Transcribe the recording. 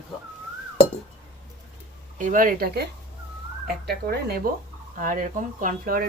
এবার এটাকে একটা করে নেব আর এরকম কর্নফ্লাওয়ারের।